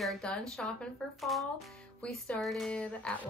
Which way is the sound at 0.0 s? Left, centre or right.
Centre.